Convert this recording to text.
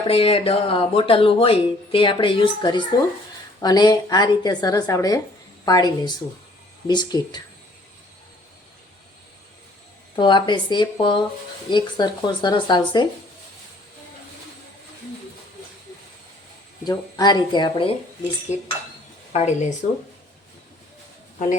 આપણે બોટલનું હોય તે આપણે યુઝ કરીશું અને આ રીતે સરસ આપણે પાડી લઈશું બિસ્કિટ. તો આપણે શેપ એક સરખો સરસ આવશે. જો આ રીતે આપણે બિસ્કિટ પાડી લઈશું. અને